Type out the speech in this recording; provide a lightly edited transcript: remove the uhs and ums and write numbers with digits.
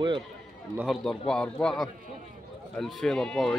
النهارده 4/4/2024.